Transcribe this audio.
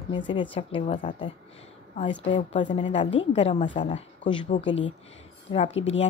में से भी अच्छा फ्लेवर आता है। और इस पर ऊपर से मैंने डाल दी गरम मसाला खुशबू के लिए। जब आपकी बिरयानी।